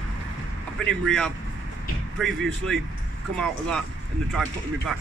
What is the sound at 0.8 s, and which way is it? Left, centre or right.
Speech, centre.